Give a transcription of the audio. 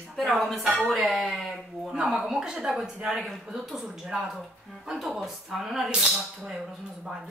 Però come sapore è buono. No, ma comunque c'è da considerare che è un prodotto surgelato. Quanto costa? Non arriva a 4 euro se non sbaglio.